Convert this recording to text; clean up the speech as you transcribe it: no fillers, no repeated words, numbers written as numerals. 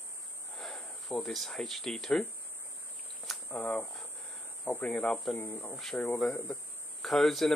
For this HD2. I'll bring it up and I'll show you all the codes in a